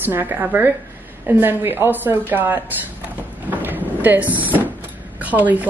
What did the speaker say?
Snack ever. And then we also got this cauliflower.